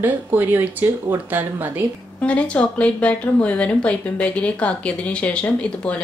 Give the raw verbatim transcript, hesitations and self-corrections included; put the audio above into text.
കോരി ഒഴിച്ച് കൊടുത്താലും മതി. അങ്ങനെ ചോക്ലേറ്റ് ബാറ്റർ മുഴുവനും പൈപ്പിംഗ് ബാഗിലേക്ക് ആക്കിയതിന് ശേഷം ഇതുപോലെ